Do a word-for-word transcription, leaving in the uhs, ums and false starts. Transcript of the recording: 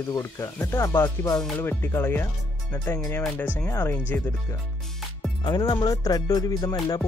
കൊടുക്കുക. എന്നിട്ട് ആ ബാക്കി ഭാഗങ്ങൾ വെട്ടിക്കളയുക. എന്നിട്ട് എങ്ങനെയാണ് വേണ്ടത് വെച്ചെങ്കിൽ അറേഞ്ച് ചെയ്തെടുക്കുക. അങ്ങനെ നമ്മൾ ത്രെഡ് ഒരുവിധം എല്ലാ